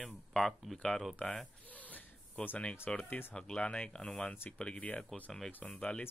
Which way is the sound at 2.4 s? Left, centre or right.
Centre.